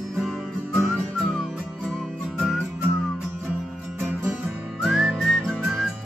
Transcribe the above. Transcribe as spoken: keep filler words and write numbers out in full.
(no speech)